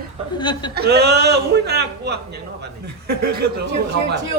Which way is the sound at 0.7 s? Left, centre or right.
Right.